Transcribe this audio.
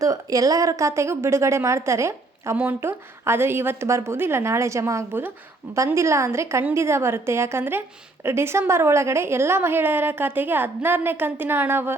ಎಲ್ಲರ ಖಾತೆಗೂ ಬಿಡುಗಡೆ ಮಾಡ್ತಾರೆ ಅಮೌಂಟು. ಅದು ಇವತ್ತು ಬರ್ಬೋದು, ಇಲ್ಲ ನಾಳೆ ಜಮಾ ಆಗ್ಬೋದು. ಬಂದಿಲ್ಲ ಅಂದರೆ ಖಂಡಿತ ಬರುತ್ತೆ. ಯಾಕಂದರೆ ಡಿಸೆಂಬರ್ ಒಳಗಡೆ ಎಲ್ಲ ಮಹಿಳೆಯರ ಖಾತೆಗೆ 16ನೇ ಕಂತಿನ ಹಣ.